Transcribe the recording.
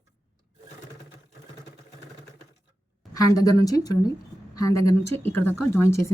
Hand దగ్గర నుంచి చూడండి, హ్యాండ్ దగ్గర నుంచి ఇక్కడ దాకా జాయిన్ చేసి.